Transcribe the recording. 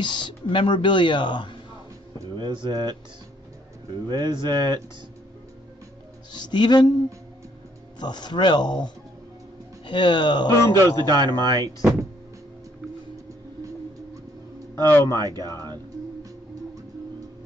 Memorabilia. Who is it? Who is it? Stephen the Thrill Hill. Boom goes the dynamite. Oh my god.